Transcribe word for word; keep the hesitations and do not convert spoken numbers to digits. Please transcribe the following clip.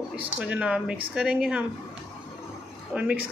इसको जनाब मिक्स करेंगे हम और मिक्स।